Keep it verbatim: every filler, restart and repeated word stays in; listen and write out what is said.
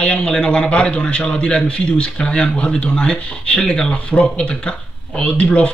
Ayaan u malaynaa, waana baari doonaa insha Allah hadii laadma videoska kale ayaan uga hadli doonaahe xilliga la furo waddanka oo dib loo.